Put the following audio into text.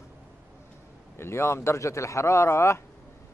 اليوم درجة الحرارة.